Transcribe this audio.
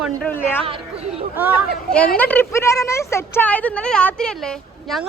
കൊണ്ടുവരില്ല. എന്ന ട്രിപ്പിന് വരാൻ സെറ്റ് ആയത് ഇന്നലെ രാത്രിയല്ലേ ഞങ്ങൾ.